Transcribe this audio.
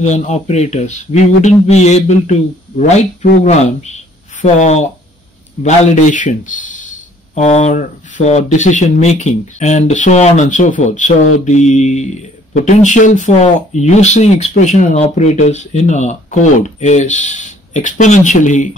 And operators, we wouldn't be able to write programs for validations or for decision making and so on and so forth. So the potential for using expression and operators in a code is exponentially.